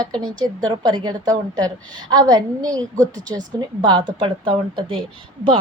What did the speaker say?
అక్కడి నుంచి ఇద్దరు పరిగెడుతూ ఉంటారు. అవన్నీ గుర్తు చేసుకుని బాధపడుతూ ఉంటుంది.